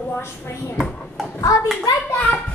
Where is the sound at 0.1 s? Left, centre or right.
Left.